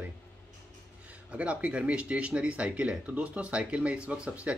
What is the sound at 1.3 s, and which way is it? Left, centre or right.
Speech, right.